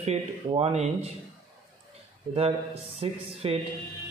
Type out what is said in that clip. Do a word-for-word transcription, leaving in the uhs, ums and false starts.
Feet one inch, इधर six feet.